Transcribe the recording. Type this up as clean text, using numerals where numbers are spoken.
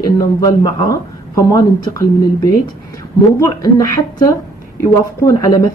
إن نظل معاه فما ننتقل من البيت. موضوع إن حتى يوافقون على.